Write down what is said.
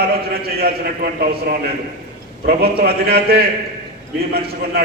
ఆలోచన చేయాల్సినటువంటి అవసరం లేదు. ప్రభుత్వ అధినేతే మీ మనిషికి ఉన్నాడు.